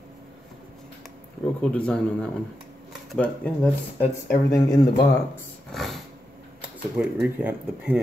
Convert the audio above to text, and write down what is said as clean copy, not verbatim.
Real cool design on that one. But yeah, that's everything in the box. So quick recap: the pen.